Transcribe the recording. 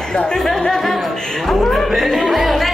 Udah.